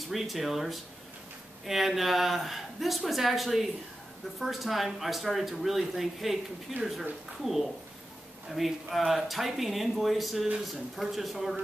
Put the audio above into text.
Retailers. And this was actually the first time I started to really think, hey, computers are cool. I mean, typing invoices and purchase orders.